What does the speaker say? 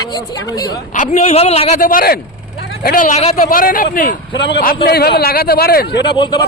আপনি ওইভাবে লাগাতে পারেন? এটা লাগাতে পারেন আপনি? সেটা আমাকে বলতে আপনি এইভাবে লাগাতে পারেন? সেটা বলতে।